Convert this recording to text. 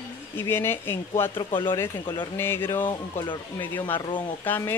Y viene en cuatro colores, en color negro, un color medio marrón o camel.